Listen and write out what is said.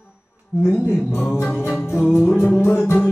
നിന്റെ മൗനം പോലും.